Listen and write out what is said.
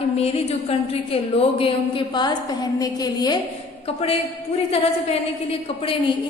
मेरी जो कंट्री के लोग हैं उनके पास पहनने के लिए कपड़े, पूरी तरह से पहनने के लिए कपड़े नहीं।